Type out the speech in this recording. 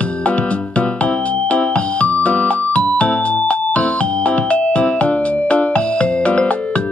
(no speech)